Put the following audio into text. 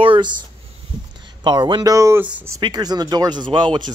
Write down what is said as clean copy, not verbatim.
Doors, power windows, speakers in the doors as well, which is